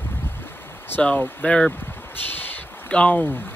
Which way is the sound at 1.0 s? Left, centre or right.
Left.